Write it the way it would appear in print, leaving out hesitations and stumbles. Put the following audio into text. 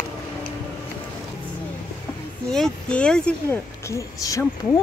Meu Deus, que shampoo.